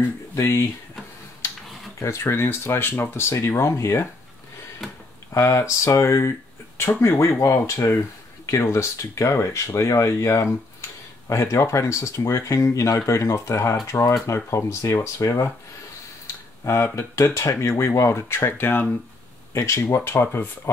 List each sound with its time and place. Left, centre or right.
2.0 s speech: left
4.8 s a sound: centre
5.3 s speech: left
6.8 s speech: left
7.2 s speech: left
16.6 s speech: left
18.6 s speech: left
19.5 s speech: left
20.1 s speech: left